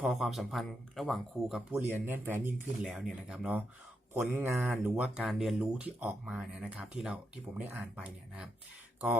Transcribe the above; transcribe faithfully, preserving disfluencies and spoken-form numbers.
พอความสัมพันธ์ระหว่างครูกับผู้เรียนแน่นแฟ้นยิ่งขึ้นแล้วเนี่ยนะครับเนาะผลงานหรือว่าการเรียนรู้ที่ออกมาเนี่ยนะครับที่เราที่ผมได้อ่านไปเนี่ยนะครับ ก็